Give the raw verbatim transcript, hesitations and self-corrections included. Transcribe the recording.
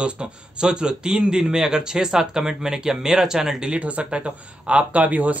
दोस्तों सोच लो, तीन दिन में अगर छह सात कमेंट मैंने किया, मेरा चैनल डिलीट हो सकता है, तो आपका भी हो।